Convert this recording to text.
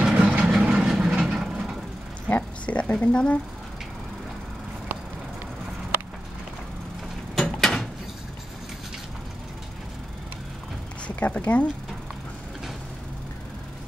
Yep, see that moving down there? See cap again.